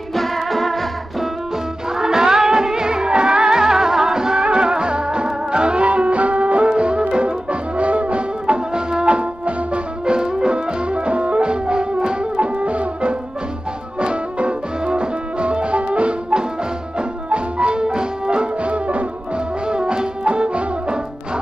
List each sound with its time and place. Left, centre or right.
0.1 s music: centre
2.0 s music: right
6.8 s music: right
8.7 s music: right
13.9 s music: right
19.7 s music: right